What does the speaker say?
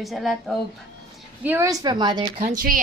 There's a lot of viewers from other country.